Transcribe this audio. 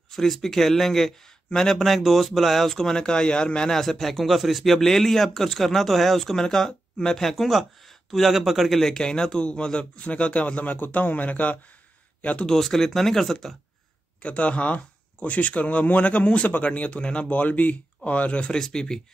Frisbee खेल लेंगे। मैंने अपना एक दोस्त बुलाया, उसको मैंने कहा यार मैंने ऐसे फेंकूंगा फ्रिस्बी, अब ले लिया, अब कुछ करना तो है। उसको मैंने कहा मैं फेंकूंगा, तू जाके पकड़ के लेके आई ना तू, मतलब उसने कहा क्या मतलब मैं कुत्ता हूँ? मैंने कहा यार तू दोस्त के लिए इतना नहीं कर सकता? कहता हाँ कोशिश करूँगा। मुँह ने कहा मुँह से पकड़नी है तूने ना, बॉल भी और फ्रिस्बी भी।